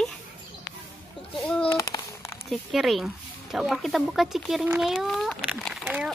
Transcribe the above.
Ini. Cikiring. Coba kita buka cikiringnya yuk. Ayo.